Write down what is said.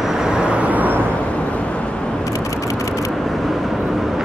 (no speech)